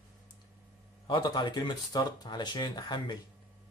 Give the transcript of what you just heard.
هضغط على كلمة start علشان احمل.